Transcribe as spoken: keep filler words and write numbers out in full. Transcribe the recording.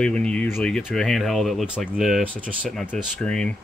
When you usually get to a handheld, it looks like this. It's just sitting at this screen.